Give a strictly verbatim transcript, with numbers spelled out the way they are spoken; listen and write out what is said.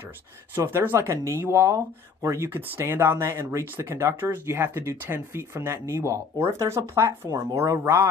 So if there's like a knee wall where you could stand on that and reach the conductors, you have to do ten feet from that knee wall. Or if there's a platform or a ride.